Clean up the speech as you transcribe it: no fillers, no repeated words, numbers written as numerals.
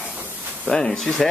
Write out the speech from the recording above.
Dang, she's happy.